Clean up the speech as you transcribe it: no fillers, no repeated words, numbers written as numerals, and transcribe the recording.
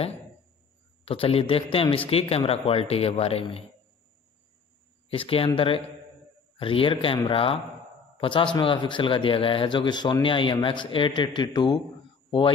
तो चलिए देखते हैं हम इसकी कैमरा क्वालिटी के बारे में। इसके अंदर rear camera 50 megapixel का दिया गया है, जो कि सोनी IMX882 OIS।